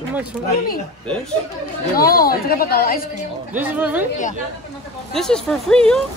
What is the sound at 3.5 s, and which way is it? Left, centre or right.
Speech, centre.